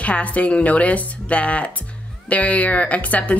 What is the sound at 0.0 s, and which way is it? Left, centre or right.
A woman's voice, left.